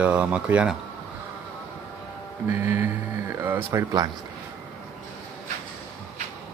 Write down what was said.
Makoyana. Ni spider plant.